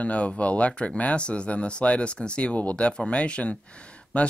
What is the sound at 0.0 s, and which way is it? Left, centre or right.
Speech, left.